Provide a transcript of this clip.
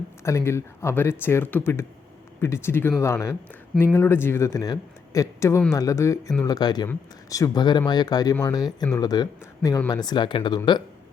അല്ലെങ്കിൽ അവരെ ചേർത്തു പിടിച്ചിരിക്കുന്നതാണ് നിങ്ങളുടെ ജീവിതത്തിന് ഏറ്റവും നല്ലത് എന്നുള്ള കാര്യം ശുഭകരമായ കാര്യമാണ് എന്നുള്ളത് നിങ്ങൾ മനസ്സിലാക്കേണ്ടതുണ്ട്.